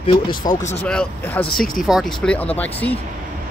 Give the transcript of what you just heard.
Boot of this Focus as well, it has a 60-40 split on the back seat.